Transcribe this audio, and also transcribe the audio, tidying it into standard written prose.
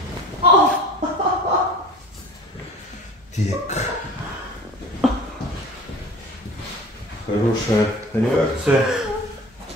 Так. Хорошая реакция.